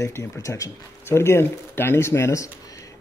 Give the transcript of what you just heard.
Safety and protection. So again, Doniece Manis.